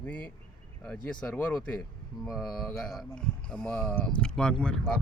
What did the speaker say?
मी जे सर्वर होते वाघमारे.